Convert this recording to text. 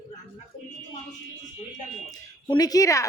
উনি কি?